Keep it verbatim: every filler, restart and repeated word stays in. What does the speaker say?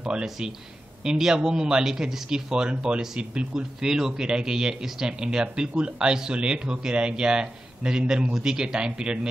Policy. India वो ममालिक है जिसकी फॉरेन पॉलिसी बिल्कुल फेल होकर रह गई है। इस टाइम इंडिया बिल्कुल आइसोलेट होकर रह गया है नरेंद्र मोदी के टाइम पीरियड में।